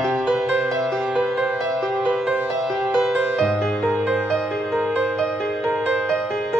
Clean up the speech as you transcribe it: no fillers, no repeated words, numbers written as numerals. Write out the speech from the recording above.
(no speech)